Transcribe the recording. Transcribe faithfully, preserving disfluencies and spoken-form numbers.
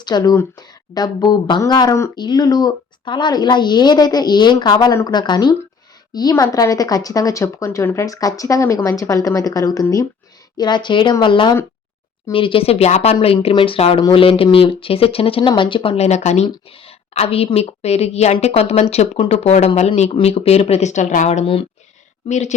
డబ్బు, బంగారం, ఇల్లులు, స్థలాలు ఇలా ఏదైతే ఏం కావాలనుకున్నా కానీ ఈ మంత్రాన్ని అయితే ఖచ్చితంగా చెప్పుకొని చూడండి ఫ్రెండ్స్. ఖచ్చితంగా మీకు మంచి ఫలితం అయితే కలుగుతుంది. ఇలా చేయడం వల్ల మీరు చేసే వ్యాపారంలో ఇంక్రిమెంట్స్ రావడము, లేదంటే మీరు చేసే చిన్న చిన్న మంచి పనులైనా కానీ అవి మీకు పెరిగి, అంటే కొంతమంది చెప్పుకుంటూ పోవడం వల్ల నీకు మీకు పేరు ప్రతిష్టలు రావడము, మీరు.